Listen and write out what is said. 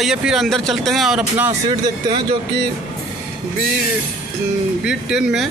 ये फिर अंदर चलते हैं और अपना सीट देखते हैं जो कि B10 में।